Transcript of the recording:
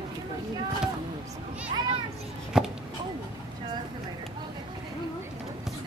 No, that's for later.